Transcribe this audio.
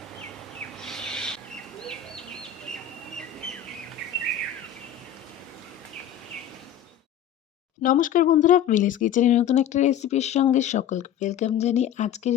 নমস্কার বন্ধুরা, ভিলেজ কিচেনের নতুন একটা রেসিপির সঙ্গে সকলকে welcome জানিয়ে আজকের।